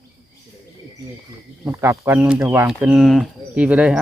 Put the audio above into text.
มันกลับกันมันจะวางเป็นตีไปเลย